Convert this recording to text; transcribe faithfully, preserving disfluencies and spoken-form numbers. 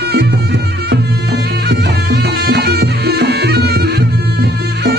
(no speech)